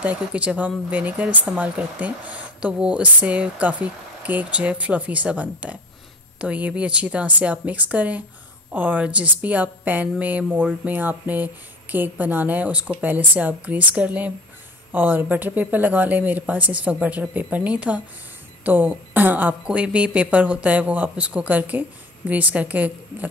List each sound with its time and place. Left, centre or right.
0.0 s a woman's voice: centre